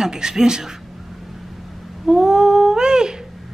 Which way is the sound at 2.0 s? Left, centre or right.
Centre.